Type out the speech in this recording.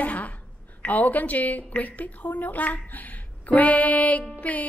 下。好，跟住 Great Big Old Note 啦，Great Big。